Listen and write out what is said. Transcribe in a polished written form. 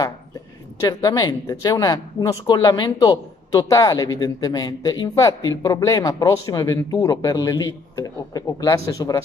Certamente c'è uno scollamento totale, evidentemente. Infatti il problema prossimo e venturo per l'elite o classe sovrastante